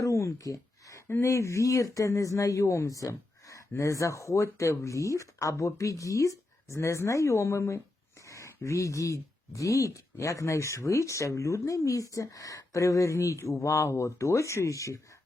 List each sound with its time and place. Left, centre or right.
0.0 s a sound: left
1.0 s speech: left
1.3 s speech: left